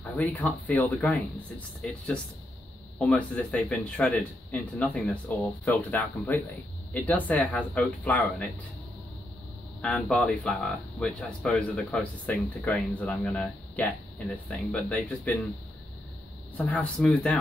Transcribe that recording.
I really can't feel the grains. It's just almost as if they've been shredded into nothingness or filtered out completely. It does say it has oat flour in it and barley flour, which I suppose are the closest thing to grains that I'm gonna get in this thing, but they've just been somehow smoothed out.